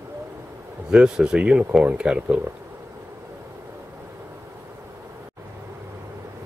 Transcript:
This is a unicorn caterpillar.